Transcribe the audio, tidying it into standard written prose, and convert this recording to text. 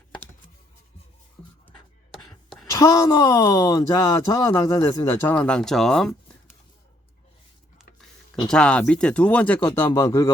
1,000원. 자, 1,000원 당첨됐습니다. 1,000원 당첨. 그럼 자, 밑에 두 번째 것도 한번 긁어.